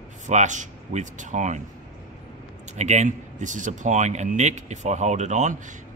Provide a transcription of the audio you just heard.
Flash with tone. Again, this is applying a nick if I hold it on.